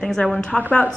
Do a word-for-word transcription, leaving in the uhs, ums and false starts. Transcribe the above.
Things I want to talk about.